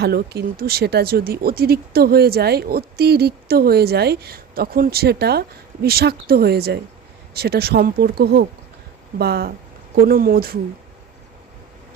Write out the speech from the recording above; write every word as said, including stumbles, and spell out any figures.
ভালো, কিন্তু সেটা যদি অতিরিক্ত হয়ে যায়, অতিরিক্ত হয়ে যায়, তখন সেটা বিষাক্ত হয়ে যায়। সেটা সম্পর্ক হোক বা কোনো মধু।